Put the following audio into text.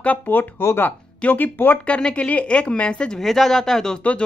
आपका पोर्ट होगा, क्योंकि पोर्ट करने के लिए एक मैसेज भेजा जाता है दोस्तों, जो।